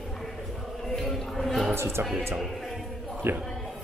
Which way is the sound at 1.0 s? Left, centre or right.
Centre.